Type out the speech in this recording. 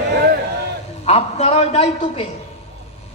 আপনারা ওই দায়িত্ব পেয়ে।